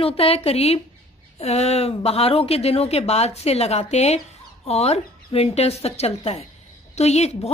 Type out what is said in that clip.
होता है करीब बहारों के दिनों के बाद से लगाते हैं और विंटर्स तक चलता है। तो ये बहुत।